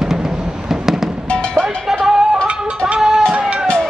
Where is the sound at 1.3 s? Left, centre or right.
Left.